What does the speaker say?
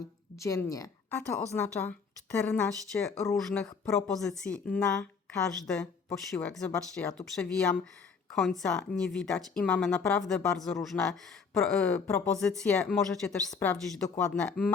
Dziennie. A to oznacza 14 różnych propozycji na każdy posiłek. Zobaczcie, ja tu przewijam, końca nie widać i mamy naprawdę bardzo różne propozycje. Możecie też sprawdzić dokładne.